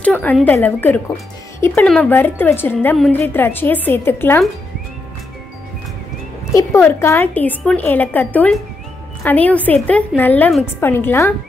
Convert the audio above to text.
அந்த அளவுக்கு இருக்கும். இப்போ நம்ம வறுத்து வச்சுருந்த முந்திரி திராட்சையை சேர்த்துக்கலாம். இப்போ ஒரு 1/4 டீஸ்பூன் ஏலக்காய் தூள் அதையும் சேர்த்து நல்லா மிக்ஸ் பண்ணிக்கலாம்.